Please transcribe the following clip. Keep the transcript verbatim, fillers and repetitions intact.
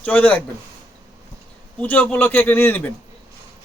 চয়েসে রাখবেন, পুজো উপলক্ষে একটা নিয়ে নেবেন।